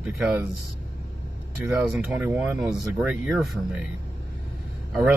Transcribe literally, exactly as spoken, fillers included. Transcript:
Because two thousand twenty-one was a great year for me. I